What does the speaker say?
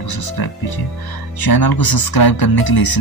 को सब्सक्राइब कीजिए। चैनल को सब्सक्राइब करने के लिए।